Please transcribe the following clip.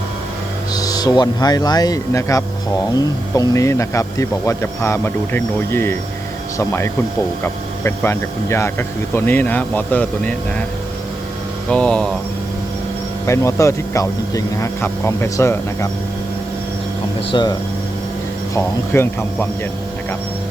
ส่วนไฮไลท์นะครับของตรงนี้นะครับที่บอกว่าจะพามาดูเทคโนโลยีสมัยคุณปู่กับเป็นแฟนกับคุณย่าก็คือตัวนี้นะฮะมอเตอร์ตัวนี้นะฮะ ก็ เป็นมอเตอร์ที่เก่าจริงๆนะฮะขับคอมเพรสเซอร์นะครับ คอมเพรสเซอร์ ของเครื่องทำความเย็นนะครับ